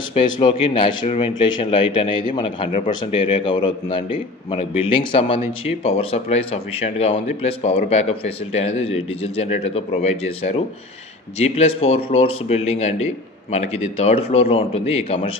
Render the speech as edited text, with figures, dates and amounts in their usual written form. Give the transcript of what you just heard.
స్పేస్లోకి natural ventilation light అనేది మనకు 100% area cover అవుతుందండి. మనకు బిల్డింగ్ సంబంధించి పవర్ సప్లై సఫిషియెంట్గా ఉంది. Plus power backup facility అనేది డీజిల్ జనరేటర్తో ప్రొవైడ్ చేశారు. G+4 floors building అండి. మనకి ఇది థర్డ్ ఫ్లోర్లో ఉంటుంది ఈ కమర్షియల్.